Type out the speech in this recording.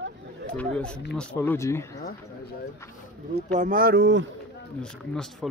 Tu jest mnóstwo ludzi. Grupa Amaru. Jest mnóstwo.